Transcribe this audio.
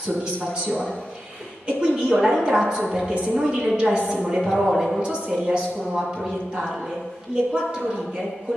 Soddisfazione. E quindi io la ringrazio perché se noi rileggessimo le parole, non so se riescono a proiettarle, le quattro righe con